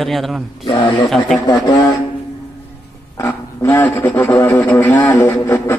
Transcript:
Ya teman, ya, cantik. Saja nya 1.000 2000 nya.